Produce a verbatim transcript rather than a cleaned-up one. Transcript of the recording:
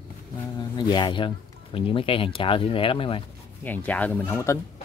Nó, nó dài hơn. Còn như mấy cây hàng chợ thì nó rẻ lắm mấy bạn. Cái hàng chợ thì mình không có tính.